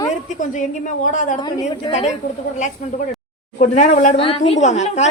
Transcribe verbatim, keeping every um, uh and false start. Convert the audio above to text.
நிறுத்தி கொஞ்சம் எங்கேயுமே ஓடாத இடத்துல நிறுத்தி தடவி கொடுத்து கூட ரிலாக்ஸ் பண்ணிட்டு கூட கொஞ்ச நேரம் விளையாடுவாங்க, தூங்குவாங்க.